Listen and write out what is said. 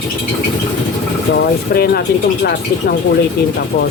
So, spray natin tong plastic ng kulay itim tapos.